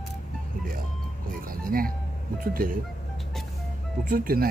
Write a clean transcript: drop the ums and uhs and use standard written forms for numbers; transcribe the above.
こういう感じね。映ってる？映ってない。